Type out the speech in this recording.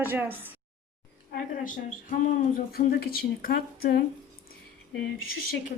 Alacağız. Arkadaşlar, hamurumuzu fındık içini kattım. Şu şekilde.